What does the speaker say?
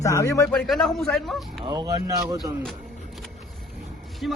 ચાવી મય પડી કરી નાખું હું સાઈડમાં. આવો કરી નાખો તમે.